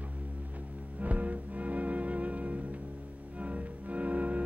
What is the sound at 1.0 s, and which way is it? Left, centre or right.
Music, right.